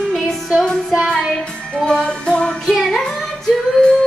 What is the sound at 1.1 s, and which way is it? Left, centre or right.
Music, centre.